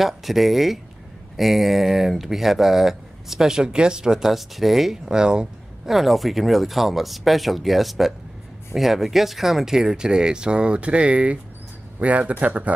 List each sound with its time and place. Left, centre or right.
0.0 s speech: centre
5.9 s speech: centre; by 12.7 s right